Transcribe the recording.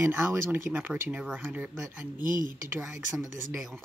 And I always want to keep my protein over 100, but I need to drag some of this down.